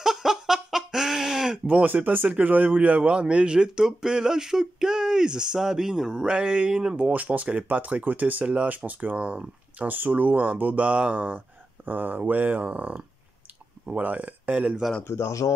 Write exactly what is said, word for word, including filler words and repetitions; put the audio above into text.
Bon, c'est pas celle que j'aurais voulu avoir, mais j'ai topé la showcase Sabine Wren. Bon, je pense qu'elle est pas très cotée celle-là. Je pense qu'un un solo, un Boba, un, un ouais, un... Voilà, elle, elle valent un peu d'argent.